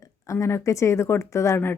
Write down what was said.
അങ്ങനെയൊക്കെ ചെയ്ത് കൊടുത്തതാണ്.